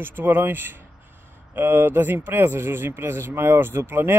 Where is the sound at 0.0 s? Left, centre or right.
Right.